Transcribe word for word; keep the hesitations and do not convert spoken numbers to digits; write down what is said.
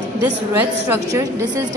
This red structure, this is the